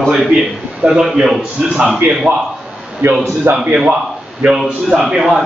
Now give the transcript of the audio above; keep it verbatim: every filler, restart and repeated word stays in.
会变，叫做有磁场变化，有磁场变化，有磁场变化。